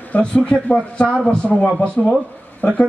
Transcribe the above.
र सुर्खेतमा 4 वर्षमा उहाँ बस्नुभयो र।